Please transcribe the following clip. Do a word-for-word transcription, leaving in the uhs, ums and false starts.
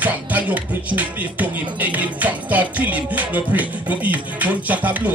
From tie up with Tuesday, tongue him hanging from start killing. No break, no ease, gunshot a blow.